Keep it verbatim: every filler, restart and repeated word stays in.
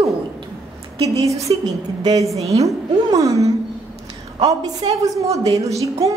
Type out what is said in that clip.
Oito, que diz o seguinte: desenho humano. Observe os modelos de como